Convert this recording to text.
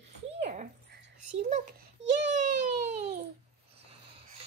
Here. See, look. Yay!